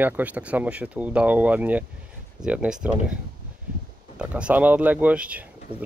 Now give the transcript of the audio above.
Jakoś tak samo się tu udało ładnie. Z jednej strony taka sama odległość, z